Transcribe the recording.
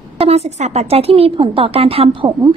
จะมาศึกษาปัจจัยที่มีผลต่อการทำผง